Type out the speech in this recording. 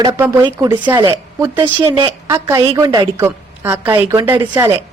ോടൊപ്പം പോയി കുടിച്ചാലേ മുത്തശ്ശി എന്നെ ആ കൈ കൊണ്ടടിക്കും. ആ കൈ കൊണ്ടടിച്ചാലേ